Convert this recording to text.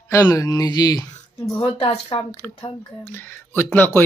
है ना जी? बहुत आज काम के थक गए। उतना कोई।